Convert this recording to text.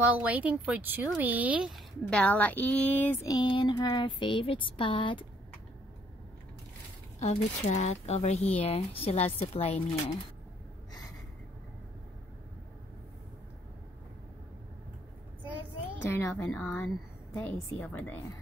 While waiting for Chewy, Bella is in her favorite spot of the track over here. She loves to play in here. Turn off and on the AC over there.